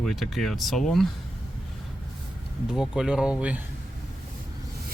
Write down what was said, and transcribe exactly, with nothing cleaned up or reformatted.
Такий от салон двокольоровий.